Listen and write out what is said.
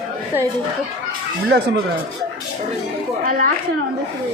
Side. Bill ಹಾಕ್ಸ್ಕೊಂಬೇಕ್ರ? ಅಲ್ಲಿ ಹಾಕ್ಸೋಣ ಒಂದೇ ಸಲ.